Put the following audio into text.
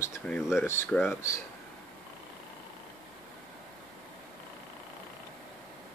Tiny lettuce scraps.